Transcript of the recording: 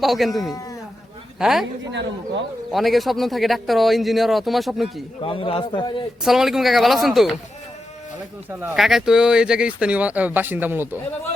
পাও কেন তুমি? হ্যাঁ, অনেকের স্বপ্ন থাকে ডাক্তার হওয়া, ইঞ্জিনিয়ার হওয়া, তোমার স্বপ্ন কি? আসসালামু আলাইকুম কাকা, ভালো আছেন তো? কাকাই তো এই জায়গায় স্থানীয় বাসিন্দা মূলত।